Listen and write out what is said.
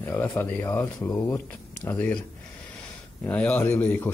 Ja, lefelé állt, lógott, azért ilyen járulékos.